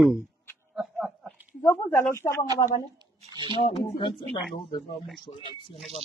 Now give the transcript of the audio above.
Sizobuza lokhu, siyabonga baba ne. No, Ukhansela lo bebamusho akusiyena.